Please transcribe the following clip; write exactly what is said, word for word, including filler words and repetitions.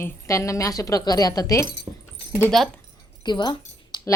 त्यांना मी अशा प्रकारे आता ते दुधात किंवा.